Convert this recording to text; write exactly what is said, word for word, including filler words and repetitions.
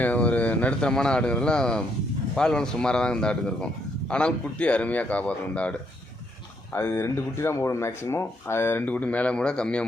ஒரு நடுத்தரமான ஆடுங்கள்லாம் பால் வளம் சுமாராக தான் இந்த ஆட்டுக்கு இருக்கும். ஆனால் குட்டி அருமையாக காப்பாற்றும் இந்த ஆடு. அது ரெண்டு குட்டி தான் போடும் மேக்ஸிமம். அது ரெண்டு குட்டி மேலே கூட கம்மியாக.